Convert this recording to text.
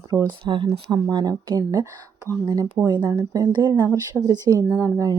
പ്രോത്സാഹന സമ്മാനമൊക്കെ ഉണ്ട്. അപ്പോൾ അങ്ങനെ പോയതാണ്. ഇപ്പോൾ ഇത് എല്ലാ വർഷവും അവർ ചെയ്യുന്നതാണ്. കഴിഞ്ഞ.